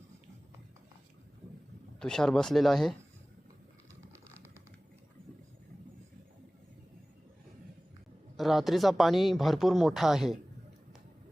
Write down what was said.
तुषार बसलेला आहे. रात्रीचा पाणी भरपूर मोठा आहे.